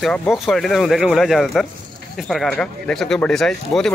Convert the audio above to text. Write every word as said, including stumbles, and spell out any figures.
तो आप box quality देखने को मिला है ज़्यादातर इस प्रकार का, देख सकते हो बड़े साइज बहुत ही।